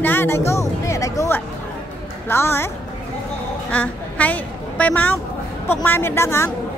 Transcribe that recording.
ដែរដៃគូនេះដៃគូល្អហ៎អាហើយពេលមកពុកម៉ែមានដឹងអត់?